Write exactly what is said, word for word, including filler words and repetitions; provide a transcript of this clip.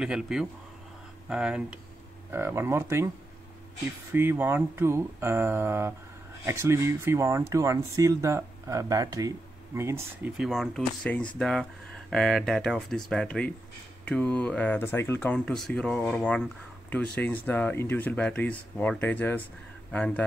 Help you. And uh, one more thing, if we want to uh, actually we, if we want to unseal the uh, battery, means if we want to change the uh, data of this battery to uh, the cycle count to zero or one, to change the individual batteries voltages and the